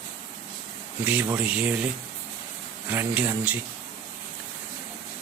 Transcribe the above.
B board 7 2 5.